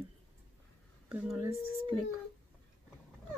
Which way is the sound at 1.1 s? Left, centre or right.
Centre.